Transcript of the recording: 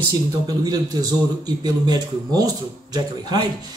Então pelo Ilha do Tesouro e pelo Médico e o Monstro, Jekyll e Hyde.